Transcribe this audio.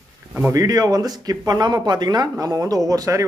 நம்ம வீடியோ வந்து ஸ்கிப் பண்ணாமல் பார்த்தீங்கன்னா நம்ம வந்து ஒவ்வொரு சாரீ.